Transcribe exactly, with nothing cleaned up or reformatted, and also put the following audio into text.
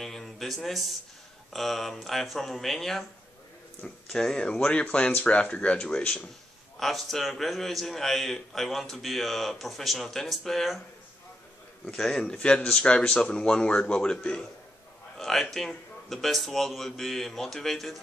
In business. Um, I am from Romania. Okay, and what are your plans for after graduation? After graduating, I, I want to be a professional tennis player. Okay, and if you had to describe yourself in one word, what would it be? I think the best word will be motivated.